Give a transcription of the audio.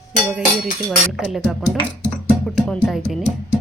ಇವಾಗ ಈ ರೀತಿ ಒರಳು ಕಲ್ಲಿಗೆ ಹಾಕ್ಕೊಂಡು ಕುಟ್ಕೊತಾ ಇದ್ದೀನಿ.